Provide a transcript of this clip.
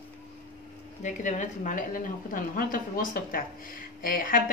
ده كده بنات المعلقة اللي أنا هاخدها النهارده في الوصفة بتاعتي. حابة.